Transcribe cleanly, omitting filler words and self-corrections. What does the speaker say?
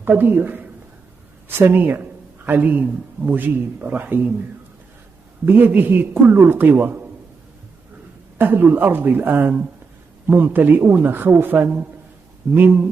قدير، سميع، عليم، مجيب، رحيم، بيده كل القوى. أهل الأرض الآن ممتلئون خوفا من.